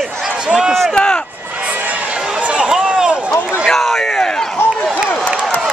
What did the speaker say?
Make a stop. It's a hold. Oh, yeah.